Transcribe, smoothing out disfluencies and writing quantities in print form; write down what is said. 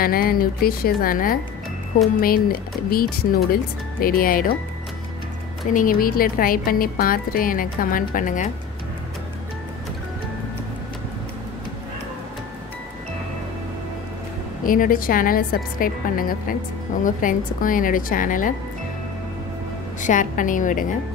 நியூட்ரிஷியஸான homemade வீட் noodles ready ஆகிடும். இதை நீங்கள் வீட்டில் ட்ரை பண்ணி பார்த்துட்டு எனக்கு கமெண்ட் பண்ணுங்கள். என்னோடய சேனலை சப்ஸ்கிரைப் பண்ணுங்கள் ஃப்ரெண்ட்ஸ். உங்கள் ஃப்ரெண்ட்ஸுக்கும் என்னோடய சேனலை ஷேர் பண்ணி விடுங்க.